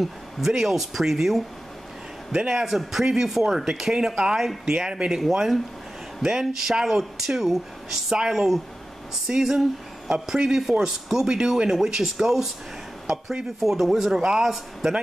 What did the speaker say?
Videos preview. Then it has a preview for The King of I, the animated one. Then Shiloh 2, Shiloh Season. A preview for Scooby-Doo and the Witch's Ghost. A preview for The Wizard of Oz, the